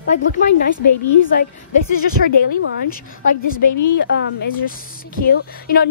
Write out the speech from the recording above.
Like, look at my nice babies. Like, this is just her daily lunch. Like, this baby is just cute. You know,